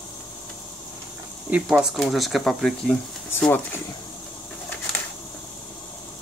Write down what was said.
I płaską łyżeczkę papryki słodkiej.